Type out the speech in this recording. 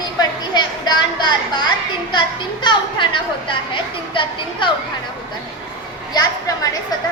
पड़ती है उड़ान बार बार, तिनका तिनका उठाना होता है, तिनका तिनका उठाना होता है. याचप्रमाणे स्वतः.